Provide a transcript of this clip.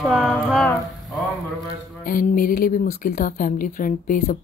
स्वाहा। एंड मेरे लिए भी मुश्किल था फैमिली फ्रंट पे सब।